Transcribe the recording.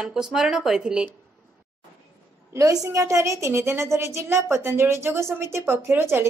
ସ୍ମରଣ କରିଥିଲେ। ଲୋଇସିଙ୍ଘାଠାରେ 3 ଦିନ ଧରି ଜିଲ୍ଲା ପତଞ୍ଜଳି ଯୋଗ ସମିତି ପକ୍ଷରୁ ଚାଲି।